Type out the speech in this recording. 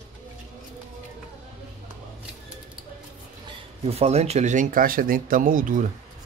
E o falante ele já encaixa dentro da moldura.